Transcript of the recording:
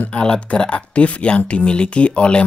Alat gerak aktif yang dimiliki oleh